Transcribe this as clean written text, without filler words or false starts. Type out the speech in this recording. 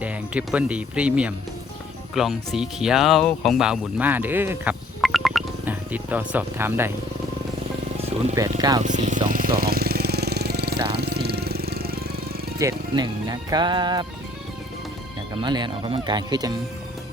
แดง Triple D Premium กล่องสีเขียวของบ่าวบุญมาเด้อครับ ติดต่อสอบถามได้ 0894223471 นะครับ อยากจะมาเรียนออกกำลังกายคือจัง